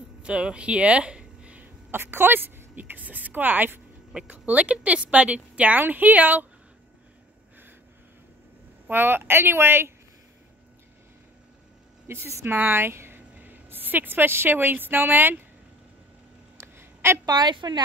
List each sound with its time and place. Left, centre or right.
0.2 s a sound: right
1.9 s speech: right
4.3 s a woman's voice: right
5.8 s speech: right
8.9 s a woman's voice: right
12.1 s a woman's voice: right
12.4 s a woman's voice: right
16.5 s a sound: right